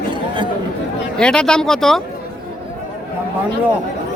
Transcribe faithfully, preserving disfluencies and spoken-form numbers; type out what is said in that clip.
এটার দাম কত?